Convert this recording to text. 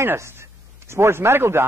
Finest sports medical doctor.